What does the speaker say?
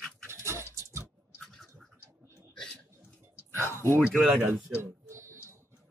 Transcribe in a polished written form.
Uy, qué buena canción.